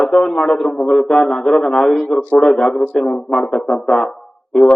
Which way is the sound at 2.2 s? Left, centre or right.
Left.